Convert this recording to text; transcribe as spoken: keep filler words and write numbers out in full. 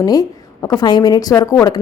ఒక five minutes వరకు ఉడక.